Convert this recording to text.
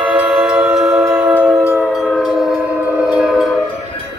(no speech)